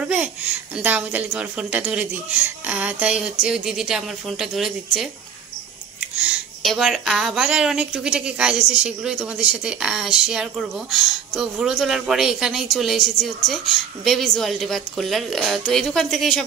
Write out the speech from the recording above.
করবে, দা আমি তাহলে তোমার ফোনটা ধরে দিই। তাই হচ্ছে ওই দিদিটা আমার ফোনটা ধরে দিচ্ছে। এবার বাজারে অনেক টুকিটাকি কাজ আছে, সেগুলোই তোমাদের সাথে শেয়ার করব। তো ভুরো তোলার পরে এখানেই চলে এসেছি হচ্ছে বেবিজ ওয়ার্ল্ডে বাদকুল্লার। তো এই দোকান থেকেই সব।